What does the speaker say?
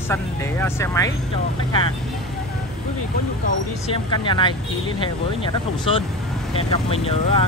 Sân để xe máy cho khách hàng. Quý vị có nhu cầu đi xem căn nhà này thì liên hệ với nhà đất Hồng Sơn. Hẹn gặp mình ở.